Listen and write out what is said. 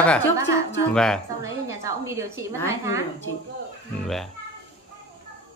À? Trước. Vâng. Sau đấy nhà cháu cũng đi điều trị mất 2 tháng. Vâng.